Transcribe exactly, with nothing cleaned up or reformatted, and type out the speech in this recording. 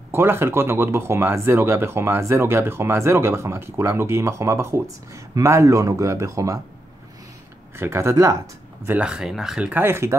כל החלקות נוגעות בחומה, זה נוגע בחומה, זה נוגע בחומה, זה נוגע בחומה, כי כולם נוגעים עם החומה בחוץ. מה לא נוגע בחומה? חלקת הדלעת. ולכן החלקה היחידה